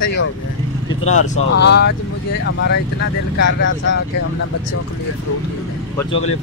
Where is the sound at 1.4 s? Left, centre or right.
Left.